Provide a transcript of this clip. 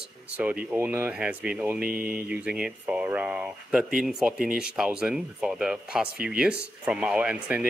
So the owner has been only using it for around 13, 14-ish thousand for the past few years. From our understanding,